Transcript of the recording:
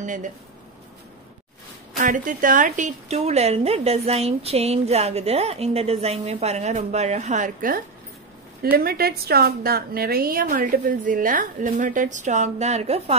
இது. அடுத்து 32ல இருந்து டிசைன் சேஞ்ச் ஆகுது. இந்த டிசைனுமே பாருங்க, ரொம்ப அழகா இருக்கு. லிமிடெட் ஸ்டாக் தான், நிறைய மல்டிபிள்ஸ் இல்லை, லிமிடெட் ஸ்டாக் தான் இருக்கு.